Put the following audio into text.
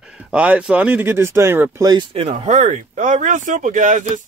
All right, so I need to get this thing replaced in a hurry. Real simple, guys. Just